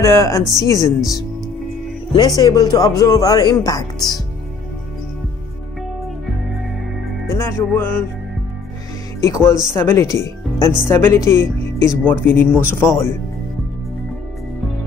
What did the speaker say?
And seasons, less able to absorb our impacts. The natural world equals stability, and stability is what we need most of all.